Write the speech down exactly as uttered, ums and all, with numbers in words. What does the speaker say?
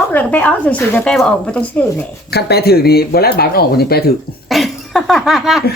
อกแล้วก็ไปออกซื่อๆแต่ไปบ่ออกบ่ต้องซื้อแหละ คันแปลถึกนี่บ่แล้วบาทมันออกคนนี้แปลถึก